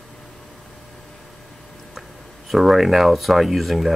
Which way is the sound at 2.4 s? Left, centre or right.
Centre.